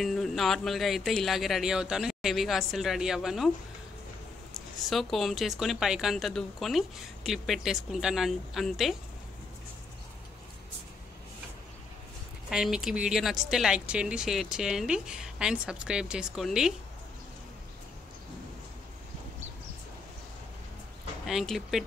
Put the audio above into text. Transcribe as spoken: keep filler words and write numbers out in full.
నార్మల్గా అయితే ఇలాగే రెడీ అవుతాను, హెవీగా అస్సలు రెడీ అవ్వను. సో కోమ్ చేసుకొని పైకి అంతా దువ్వుకొని క్లిప్ పెట్టేసుకుంటాను అంతే. అండ్ మీకు ఈ వీడియో నచ్చితే లైక్ చేయండి, షేర్ చేయండి అండ్ సబ్స్క్రైబ్ చేసుకోండి. And clip.